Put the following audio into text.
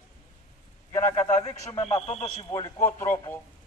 Για να καταδείξουμε με αυτόν τον συμβολικό τρόπο.